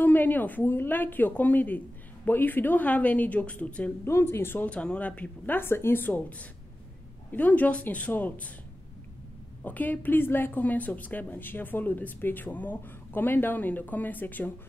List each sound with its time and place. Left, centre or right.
0.0 s a woman's voice: left
4.0 s speech: left
4.6 s a woman's voice: centre
5.6 s a woman's voice: left
9.6 s a woman's voice: left